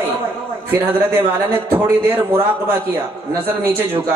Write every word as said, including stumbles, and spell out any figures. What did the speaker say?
फिर हजरत वाला ने थोड़ी देर मुराकबा किया, नजर नीचे झुका।